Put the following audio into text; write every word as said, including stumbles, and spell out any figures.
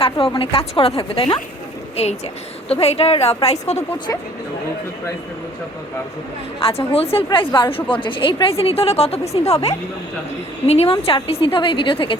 কাটো মানে কাজ করা থাকবে, তাই না? এই যে, তো ভাই, এটার প্রাইস কত পড়ছে? হোলসেল প্রাইস থাকবে হচ্ছে আপনার বারোশো। আচ্ছা, হোলসেল প্রাইস বারোশো পঞ্চাশ। এই প্রাইসে নিতে হলে কত পিস নিতে হবে? মিনিমাম চার পিস। মিনিমাম চার পিস নিতে হবে এই ভিডিও থেকে।